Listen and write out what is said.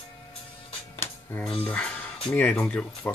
And me, I don't give a fuck.